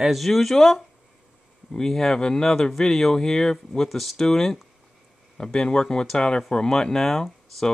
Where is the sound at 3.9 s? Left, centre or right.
Centre.